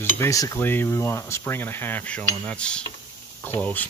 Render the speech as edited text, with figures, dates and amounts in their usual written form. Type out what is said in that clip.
Basically, we want a spring and a half showing. That's close.